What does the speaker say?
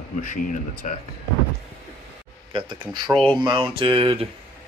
Machine and the tech. Got the control mounted.